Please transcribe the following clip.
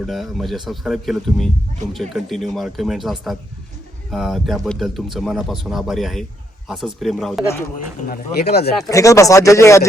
म्हणजे सबस्क्राईब केलं तुम्ही, तुमचे कंटिन्यू मला कमेंट्स असतात, त्याबद्दल तुमचं मनापासून आभारी आहे. असंच प्रेम राहू द्या. एकच बस आजी आजी.